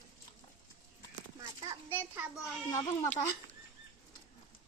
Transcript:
Mata de thabong. Nabong mata.